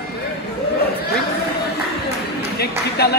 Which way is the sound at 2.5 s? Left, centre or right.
Left.